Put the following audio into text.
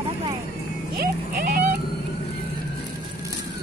Bye bye.